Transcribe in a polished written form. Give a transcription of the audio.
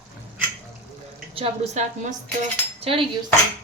જો આપણું શાક મસ્ત ચડી ગયું છે.